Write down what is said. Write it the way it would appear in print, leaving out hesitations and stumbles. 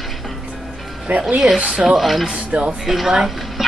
Bentley is so unstealthy like.